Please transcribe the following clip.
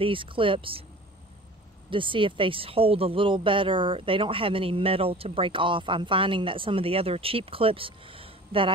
These clips to see if they hold a little better. They don't have any metal to break off. I'm finding that some of the other cheap clips that